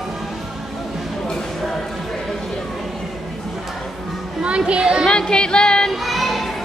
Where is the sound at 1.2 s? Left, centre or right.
Centre.